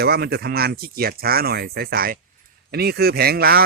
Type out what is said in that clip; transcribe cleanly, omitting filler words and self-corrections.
แต่ว่ามันจะทำงานขี้เกียจช้าหน่อยสายๆ อันนี้คือแผงล้าว